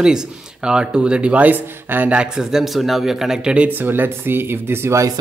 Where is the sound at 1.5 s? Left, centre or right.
Right.